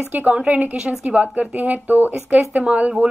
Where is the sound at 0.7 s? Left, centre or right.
Centre.